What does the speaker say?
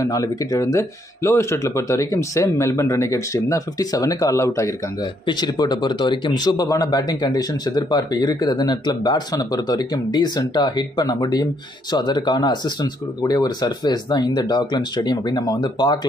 4 wicket இழந்து lowest ரேட்டில் பொறுத்த வரைக்கும் same Melbourne Renegades team தான் 57க்கு ஆல் அவுட் ஆகியிருக்காங்க. பிச் ரிப்போர்ட்டை பொறுத்த வரைக்கும் சூப்பரான பேட்டிங் கண்டிஷன்ஸ் எதிர்பார்ப்பு இருக்குது. அதே நேரத்தில் பேட்ஸ்மேனை பொறுத்த வரைக்கும் டீசெண்டாக ஹிட் பண்ண முடியும். ஸோ அதற்கான அசிஸ்டன்ஸ் கொடுக்கக்கூடிய ஒரு சர்ஃபேஸ் தான் இந்த டாக்லாண்ட் ஸ்டேடியம் அப்படின்னு நம்ம வந்து பார்க்கலாம்.